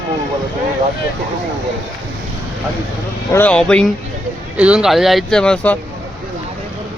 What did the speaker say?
एवढं शॉपिंग इथून खाली जायचं मस्त.